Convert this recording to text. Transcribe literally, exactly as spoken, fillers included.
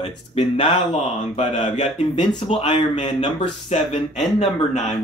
It's been that long, but uh, we got Invincible Iron Man number seven and number nine.